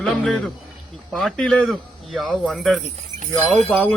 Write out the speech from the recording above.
కులం లేదు, ఈ పార్టీ లేదు, ఈ ఆవు అందరిది. ఈ ఆవు బాగు.